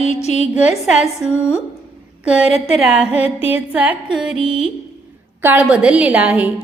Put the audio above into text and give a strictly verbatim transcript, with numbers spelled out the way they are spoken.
ची ग सासू करत राहते चाकरी. काळ बदललेला आहे.